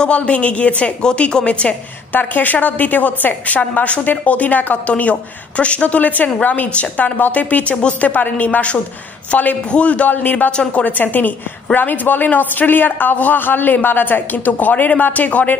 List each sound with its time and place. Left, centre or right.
0.0 s a woman's voice: left
2.1 s a man's voice: left
8.1 s a man's voice: left
10.5 s a woman's voice: centre
10.8 s a man's voice: left